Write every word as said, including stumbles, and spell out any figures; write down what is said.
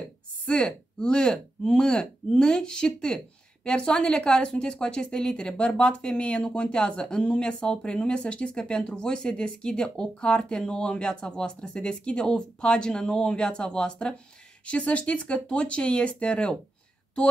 S, L, M, N și T. Persoanele care sunteți cu aceste litere, bărbat, femeie, nu contează, în nume sau prenume, să știți că pentru voi se deschide o carte nouă în viața voastră, se deschide o pagină nouă în viața voastră și să știți că tot ce este rău, tot